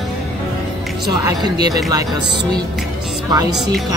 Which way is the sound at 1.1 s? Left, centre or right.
Centre.